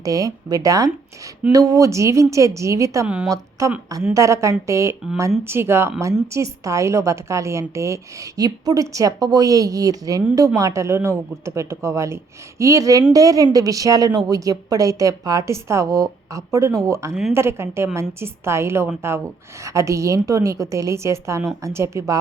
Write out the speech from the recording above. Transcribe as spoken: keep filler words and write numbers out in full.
అంటే బిడ్డ, నువ్వు జీవించే జీవితం మొత్తం అందరికంటే మంచిగా మంచి స్థాయిలో బతకాలి అంటే ఇప్పుడు చెప్పబోయే ఈ రెండు మాటలు నువ్వు గుర్తుపెట్టుకోవాలి. ఈ రెండే రెండు విషయాలు నువ్వు ఎప్పుడైతే పాటిస్తావో అప్పుడు నువ్వు అందరికంటే మంచి స్థాయిలో ఉంటావు. అది ఏంటో నీకు తెలియచేస్తాను అని చెప్పి బాబా.